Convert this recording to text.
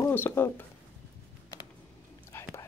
Close up. Hi, bye.